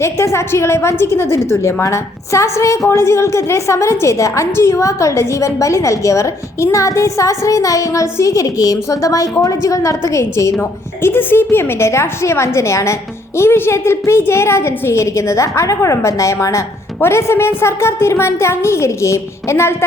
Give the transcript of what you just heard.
രക്തസാക്ഷികളെ വഞ്ചിക്കുന്നതിന് തുല്യമാണ്. സ്വാശ്രയ കോളേജുകൾക്കെതിരെ സമരം ചെയ്ത് 5 യുവാക്കളുടെ ജീവൻ ബലി നൽകിയവർ ഇന്ന് അതേ സ്വാശ്രയ നയങ്ങൾ സ്വീകരിക്കുകയും സ്വന്തമായി കോളേജുകൾ നടത്തുകയും ചെയ്യുന്നു. ഇത് CPMന്റെ രാഷ്ട്രീയ വഞ്ചനയാണ്. ഈ വിഷയത്തിൽ പി ജയരാജൻ സ്വീകരിക്കുന്നത് അഴകുഴമ്പൻ നയമാണ്. ഒരേ സമയം സർക്കാർ തീരുമാനത്തെ അംഗീകരിക്കുകയും എന്നാൽ